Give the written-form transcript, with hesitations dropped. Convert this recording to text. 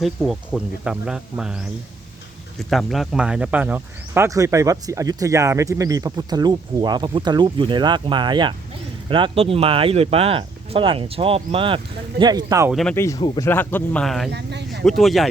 ไม่กลัวคนอยู่ตามรากไม้ อยู่ตามรากไม้นะป้าเนาะป้าเคยไปวัดศรีอยุธยาไหมที่ไม่มีพระพุทธรูปหัว พระพุทธรูปอยู่ในรากไม้อะ รากต้นไม้เลยป้าฝรั่งชอบมาก เนี่ยอีเต่าเนี่ยมันไปอยู่เป็นรากต้นไม้อุ้ยตัวใหญ่